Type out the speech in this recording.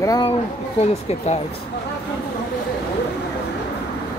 Grau, coisas que tais.